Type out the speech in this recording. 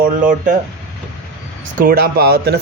ഹോളിലോട്ട് screw ഇടാൻ പാകത്തിന്.